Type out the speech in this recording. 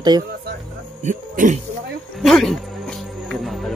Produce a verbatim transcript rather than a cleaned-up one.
Tayo. Yan mga.